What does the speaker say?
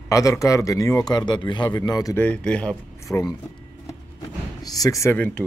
Other car, the newer car that we have it now today, they have from 6, 7 to